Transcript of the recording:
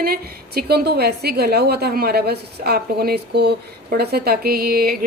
Chicken तो वैसे ही गला हुआ था हमारा, बस आप लोगों ने इसको थोड़ा सा, ताकि ये।